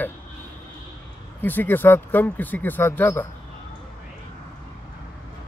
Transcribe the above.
किसी के साथ कम, किसी के साथ ज़्यादा।